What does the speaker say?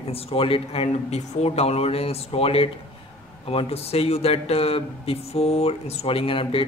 Install it, and before downloading and install it, I want to say you that before installing an update,